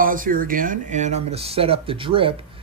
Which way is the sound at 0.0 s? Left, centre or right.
Right.